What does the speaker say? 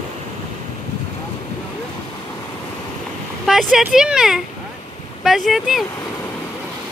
Başlatayım mı? Başlatayım.